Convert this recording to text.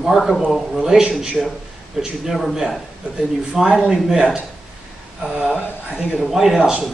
Remarkable relationship, but you'd never met. But then you finally met, I think at a White House.